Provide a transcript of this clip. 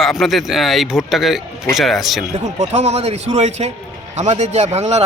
আপনাদের এই ভোটটাকে প্রচারে আসছেন? দেখুন, প্রথম আমাদের ইস্যু রয়েছে আমাদের যে বাংলার।